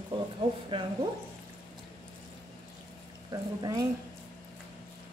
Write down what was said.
Vou colocar o frango. Frango bem.